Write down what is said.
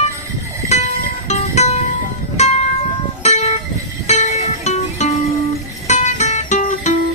(no speech)